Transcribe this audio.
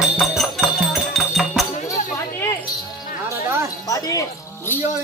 பாட்டி. நாரதா. பாட்டி. நீயோ.